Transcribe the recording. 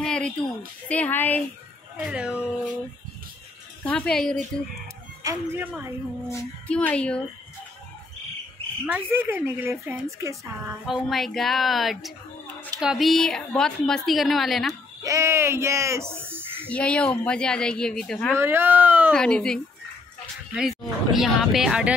है रितु, से हाय। हेलो। कहाँ पे आई हो रितु? एमजीएम आई हूँ। क्यों आई हो? मजे करने के लिए फ्रेंड्स के साथ। ओह my God, तो अभी बहुत मस्ती करने वाले हैं ना? यस। यो यो मजे आ जाएगी अभी तो। हाँ यो यो। हनी सिंह। तो यहाँ पे।